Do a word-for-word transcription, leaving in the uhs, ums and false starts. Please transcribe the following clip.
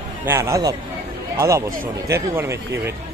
Man, I love, I love Ohlone. Definitely one of my favorite.